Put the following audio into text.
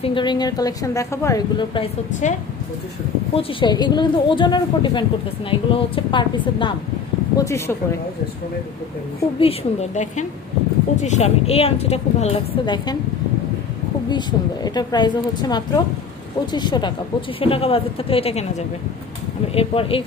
Fingering এর collection দেখাবো। আর এগুলোর প্রাইস হচ্ছে 2500। এগুলো কিন্তু ওজনের উপর ডিপেন্ড করতেছে না, এগুলো হচ্ছে পার পিসের দাম 2500 করে। খুবই সুন্দর দেখেন, 2500। আমি এই আংটিটা খুব ভালো লাগছে দেখেন, খুবই সুন্দর। এটার প্রাইসও হচ্ছে মাত্র 2500 টাকা। 2500 টাকা বাজেট থাকলে এটা কেনা যাবে। আমি এরপর এই